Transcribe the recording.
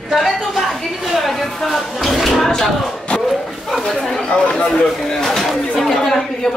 Dame tu give me your cup. I was not looking at.